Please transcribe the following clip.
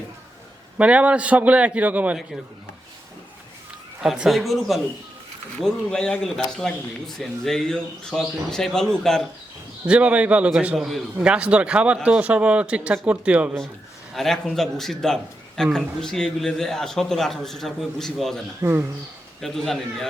মানে আমার সবগুলো একই রকম আর কি। একই রকম, হ্যাঁ। আর যে গরু পালুক, গরুর ভাই আগে ঘাস লাগবে, বুঝছেন? যে শখের বিষয় পালুক আর যেভাবেই পালুক আসলে যেভাবেই হোক। ঘাস দরকার, খাবার তো সরবরাহ ঠিকঠাক করতে হবে। আর এখন যা ভুসির দাম, এখন ভুসি এগুলো যে 1700-1800 টাকা করে ভুসি পাওয়া যায় না, এটা তো জানেনই।